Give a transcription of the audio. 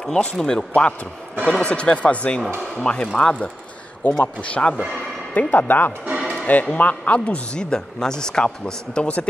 O nosso número 4 é quando você estiver fazendo uma remada ou uma puxada, tenta dar uma aduzida nas escápulas. Então você